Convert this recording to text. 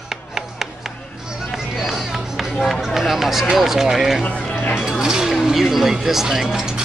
I don't know how my skills are here. I can mutilate this thing.